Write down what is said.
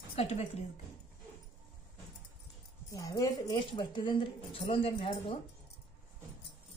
ಕಟ್ಬೇಕ್ರಿ ಅದಕ್ಕೆ. ಯಾವೇ ವೇಸ್ಟ್ ಬಟ್ಟಿದಂದ್ರಿ, ಚಲೋ ಅಂದೇನು ಬ್ಯಾಡ್ದು.